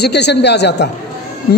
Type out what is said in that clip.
Education भी आ जाता।